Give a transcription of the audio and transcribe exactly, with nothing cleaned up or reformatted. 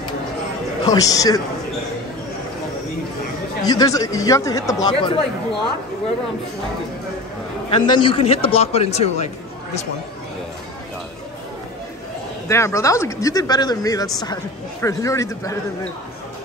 Oh shit. You, there's a, you have to hit the block button. You have to like block wherever I'm swinging. And then you can hit the block button too, like this one. Yeah, got it. Damn, bro, that was a, you did better than me. That's sad. You already did better than me.